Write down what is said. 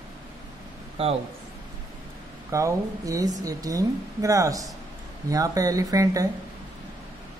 Cow, cow is eating grass. यहाँ पे elephant है।